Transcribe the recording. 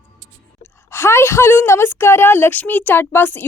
Hi, hello, ನಮಸ್ಕಾರ. Lakshmi chat box.